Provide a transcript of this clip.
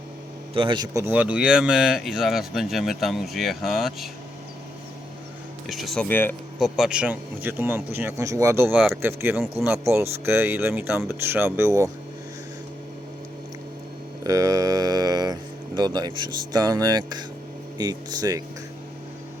Trochę się podładujemy i zaraz będziemy tam już jechać. Jeszcze sobie popatrzę, gdzie tu mam później jakąś ładowarkę w kierunku na Polskę, ile mi tam by trzeba było. Dodaj przystanek i cyk.